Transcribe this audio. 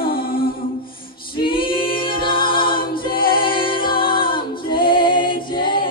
Shri Ram Jai Ram Jai Jai.